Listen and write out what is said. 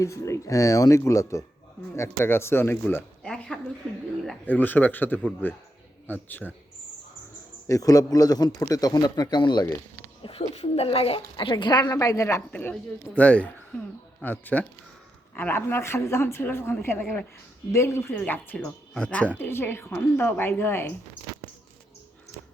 হ্যাঁ, অনেকগুলা তো, একটা গাছে অনেকগুলা। একসাথে ফুটবে এগুলা। এগুলো সব একসাথে ফুটবে। আচ্ছা, এই গোলাপগুলো যখন ফোটে তখন আপনার কেমন লাগে? খুব সুন্দর লাগে, একটা ঘেরানো বাইরে রাত্রে। তাই? আচ্ছা। আর আপনার খালি যখন ছিল তখন এখানে বেলি ফুলের গাছ ছিল। আচ্ছা। রাত্রে সে সন্ধ্যা বাইরে হয়।